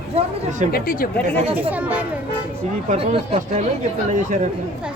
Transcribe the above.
December. గట్టి చెప్పు. December నుంచి. ఇది performance first time ఎప్పుడైనా చేశారు అట్లా?